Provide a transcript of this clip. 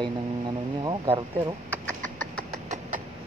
Ng ano niya, oh, garter, oh.